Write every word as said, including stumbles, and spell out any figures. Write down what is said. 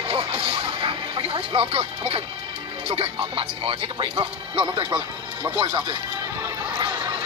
Are you hurt? No, I'm good. I'm okay. It's okay. Oh, come on, Seymour. Take a break. No, no, no thanks, brother. My boy's out there.